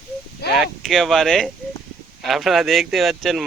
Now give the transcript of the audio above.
একেবারে আপনারা দেখতে পাচ্ছেন।